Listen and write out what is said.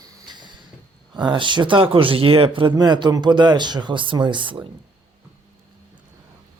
Що також є предметом подальших осмислень.